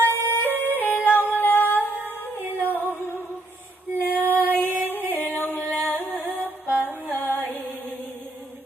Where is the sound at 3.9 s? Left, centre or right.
Right.